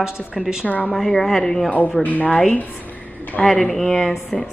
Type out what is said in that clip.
Wash this conditioner out my hair. I had it in overnight. I had it in since.